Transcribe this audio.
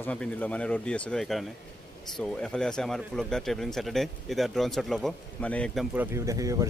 চশমা পিন্ধি লওঁ, মানে ৰ'দ দি আছে তো সেইকাৰণে। চ' এফালে আছে আমাৰ পুলক দা, ট্ৰেভেলিং ছেটাৰডে। এতিয়া ড্ৰ'ন শ্বট ল'ব, মানে একদম পূৰা ভিউ দেখিব।